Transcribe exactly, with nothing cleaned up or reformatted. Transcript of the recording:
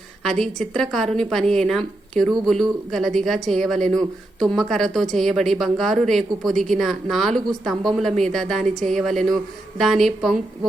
అది చిత్రకారుని పనియైన కెరూబులు గలదిగా చేయవలెను. తుమ్మకర్రతో చేయబడి బంగారు రేకు పొదిగిన నాలుగు స్తంభముల మీద దాని చేయవలెను. దాని.